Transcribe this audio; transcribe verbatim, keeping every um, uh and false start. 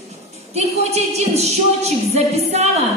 Ты хоть один счетчик записала?